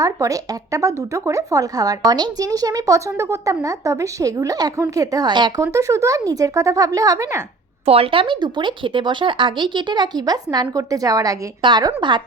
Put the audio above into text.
তারপরে একটা বা দুটো করে ফল খাওয়ার। অনেক জিনিসই আমি পছন্দ করতাম না, তবে সেগুলো এখন খেতে হয়। এখন তো শুধু আর নিজের কথা ভাবলে হবে না। ফলটা আমি দুপুরে খেতে বসার আগেই কেটে রাখি বা স্নান করতে যাওয়ার আগে, কারণ ভাত।